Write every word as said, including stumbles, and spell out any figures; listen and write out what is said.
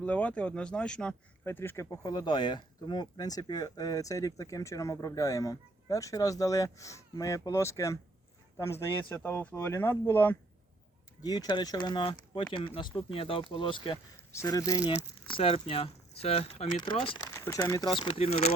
Обливати однозначно, хай трішки похолодає. Тому, в принципі, е, цей рік таким чином обробляємо. Перший раз дали ми полоски, там, здається, тавофлуалінат була, діюча речовина. Потім наступні я дав полоски в середині серпня, це амітраз. Хоча амітраз потрібно давати.